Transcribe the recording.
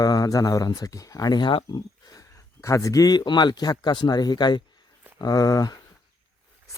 जनावरांसाठी. आणि ह्या खाजगी मालकी हक्क असणारे हे काय.